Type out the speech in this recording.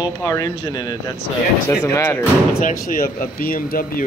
Mopar engine in it. That's Doesn't matter. It's actually a BMW.